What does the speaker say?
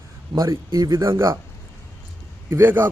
మరి ఈ విధంగా ఇవే కాకుండా.